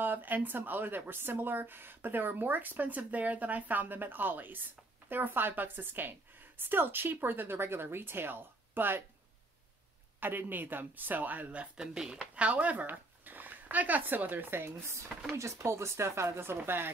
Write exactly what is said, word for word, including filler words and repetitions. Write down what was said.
And some other that were similar, but they were more expensive there than I found them at Ollie's. They were five bucks a skein. Still cheaper than the regular retail, but I didn't need them, so I left them be. However, I got some other things. Let me just pull the stuff out of this little bag.